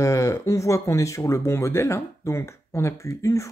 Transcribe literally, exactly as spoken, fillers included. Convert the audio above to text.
Euh, on voit qu'on est sur le bon modèle, hein, donc on appuie une fois.